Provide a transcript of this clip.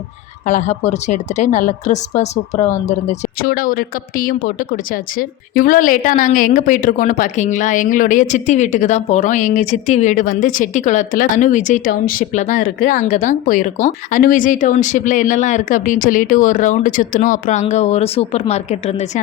அழகாக பொரித்து எடுத்துகிட்டு நல்லா கிறிஸ்பாக சூப்பராக வந்துருந்துச்சு. சூடாக ஒரு கப் டீயும் போட்டு குடிச்சாச்சு. இவ்வளோ லேட்டாக நாங்கள் எங்கே போயிட்டுருக்கோம்னு பார்க்கிங்களா? எங்களுடைய சித்தி வீட்டுக்கு தான் போகிறோம். எங்கள் சித்தி வீடு வந்து செட்டிக்குளத்தில் அனு விஜய் டவுன்ஷிப்பில் தான் இருக்குது. அங்கே தான் போயிருக்கோம். அனு விஜய் டவுன்ஷிப்பில் என்னெல்லாம் இருக்குது அப்படின்னு சொல்லிட்டு ஒரு ரவுண்டு சுற்றணும். அப்புறம் அங்கே ஒரு சூப்பர் மார்க்கெட் இருந்துச்சு.